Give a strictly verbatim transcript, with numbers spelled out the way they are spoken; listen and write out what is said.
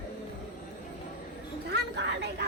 घाण काढाय का?